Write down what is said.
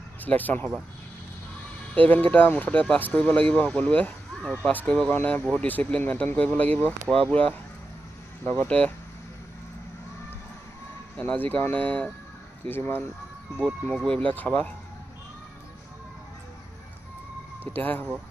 Selection হ'বা। এই ইভেণ্টকেইটা মুঠতে পাছ কৰিব লাগিব সকলোৱে, আৰু পাছ কৰিবৰ কাৰণে বহুত ডিচিপ্লিন মেইনটেইন কৰিব লাগিব, খোৱা বোৱা, লগতে এনাৰ্জিৰ কাৰণে কিছুমান বুট মগু এইবিলাক খাবা, তেতিয়াহে হ'ব।